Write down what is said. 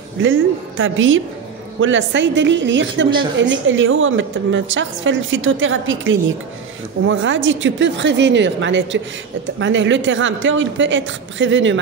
للطبيب ولا الصيدلي اللي يخدم، اللي هو متشخص في ال phytothérapie clinique، ومن غادي tu peux prévenir، معناه le terrain نتاعو il peut être prévenu.